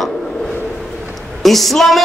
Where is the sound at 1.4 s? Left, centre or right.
Centre.